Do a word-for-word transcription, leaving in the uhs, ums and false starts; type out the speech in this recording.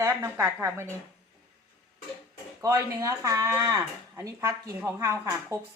บๆน้ำกัดค่ะมื้อนี้ ก้อยเนื้อค่ะ อันนี้พักกินของเฮาค่ะ ครบ